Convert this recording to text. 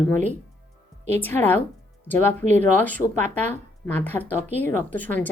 ঝলমলে। এছাড়াও জবা ফুলের রস ও পাতা মাথার ত্বকে রক্ত সঞ্চালন।